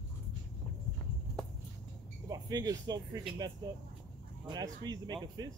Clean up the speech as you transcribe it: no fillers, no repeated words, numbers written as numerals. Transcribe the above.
My finger's so freaking messed up. When I squeeze to make a fist.